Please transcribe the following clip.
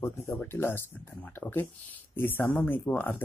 పోతుంది కాబట్టి last month అనమాట. ఓకే, ఈ సమ్ మీకు అర్థం.